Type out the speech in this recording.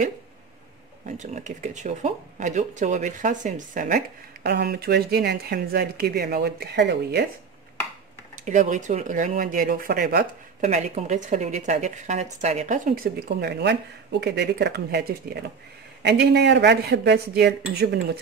هانتوما كيف كتشوفوا هادو توابل خاصين بالسمك، راهم متواجدين عند حمزة اللي كيبيع مواد الحلويات. الا بغيتوا العنوان ديالو في الرباط فما عليكم غير تخليو لي تعليق في خانه التعليقات ونكتب لكم العنوان وكذلك رقم الهاتف ديالو. عندي هنايا 4 الحبات ديال الجبن.